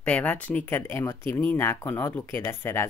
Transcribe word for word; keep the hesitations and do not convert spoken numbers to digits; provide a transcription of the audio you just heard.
Pevač nikad emotivniji nakon odluke da se